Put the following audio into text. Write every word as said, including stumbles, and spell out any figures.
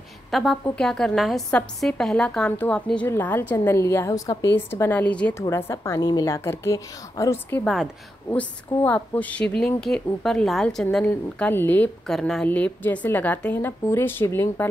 तब आपको क्या करना है, सबसे पहला काम तो आपने जो लाल चंदन लिया है उसका पेस्ट बना लीजिए थोड़ा सा पानी मिला करके, और उसके बाद उसको आपको शिवलिंग के ऊपर लाल चंदन का लेप करना है। लेप जैसे लगाते हैं ना, पूरे शिवलिंग पर।